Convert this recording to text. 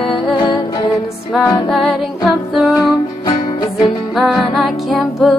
And a smile lighting up the room isn't mine, I can't believe.